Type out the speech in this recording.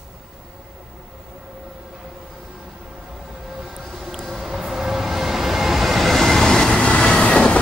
(no speech)